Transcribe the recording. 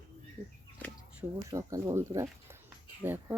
শুভ সকাল বন্ধুরা। দেখো।